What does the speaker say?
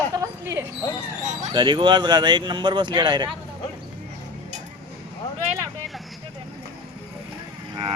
तरी गोवाच गादा एक नंबर बसली डायरेक्ट. डोळ्याला डोळ्याला. हा.